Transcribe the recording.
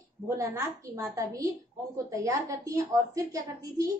भोलानाथ की माता भी उनको तैयार करती हैं और फिर क्या करती थी?